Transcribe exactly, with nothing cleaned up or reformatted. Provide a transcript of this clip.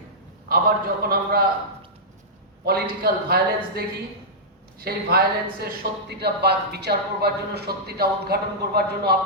আবার যখন আমরা পলিটিক্যাল ভায়োলেন্স দেখি, সেই ভায়োলেন্সের সত্যিটা বিচার করবার জন্য, সত্যিটা উদ্ঘাটন করবার জন্য।